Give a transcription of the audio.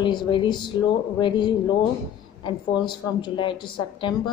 Is very slow, very low and falls from July to September.